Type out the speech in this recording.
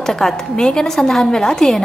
පොතකත් මේ ගැන සඳහන් වෙලා තියෙනවා.